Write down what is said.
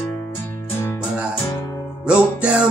Well, I wrote down.